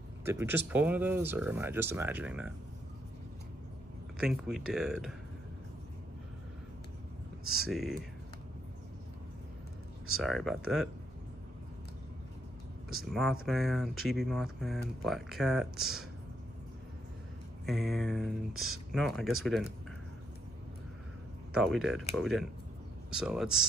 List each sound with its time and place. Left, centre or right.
0.2 s speech: centre
4.2 s speech: centre
7.4 s speech: right
7.7 s speech: centre
10.2 s speech: centre
13.1 s speech: centre
17.6 s speech: centre
18.5 s speech: right
18.9 s speech: centre
21.5 s speech: centre